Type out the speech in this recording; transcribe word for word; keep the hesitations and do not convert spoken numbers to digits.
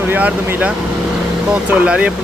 Yardımıyla kontroller yapılıyor.